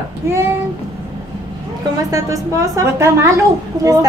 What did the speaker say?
Bien. ¿Cómo está tu esposo? Pues está malo. ¿Cómo?